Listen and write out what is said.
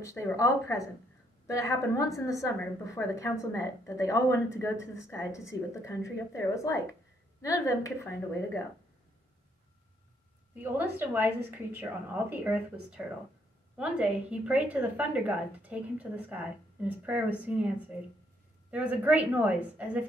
Which they were all present. But it happened once in the summer, before the council met, that they all wanted to go to the sky to see what the country up there was like. None of them could find a way to go. The oldest and wisest creature on all the earth was Turtle. One day he prayed to the Thunder God to take him to the sky, and his prayer was soon answered. There was a great noise, as if